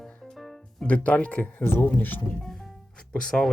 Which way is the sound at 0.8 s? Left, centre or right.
Left.